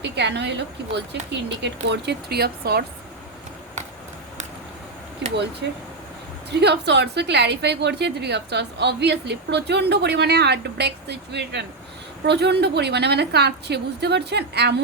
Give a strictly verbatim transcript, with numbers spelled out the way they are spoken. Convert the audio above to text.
কেন এলো, কি বলছে, কি ইন্ডিকেট করছে? Three of swords কি বলছে? থ্রি অফ সর্ডসকে ক্ল্যারিফাই করছে। Three of swords obviously প্রচণ্ড পরিমাণে heart break situation, প্রচণ্ড পরিমাণে, মানে কাঁদছে, বুঝতে পারছেন? এমন।